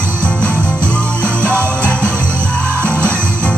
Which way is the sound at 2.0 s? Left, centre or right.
Right.